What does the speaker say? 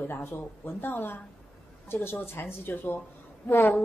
回答说：闻到啦。这个时候禅师就说：我。